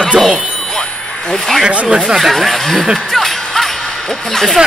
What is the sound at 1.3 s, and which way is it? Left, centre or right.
Speech, centre.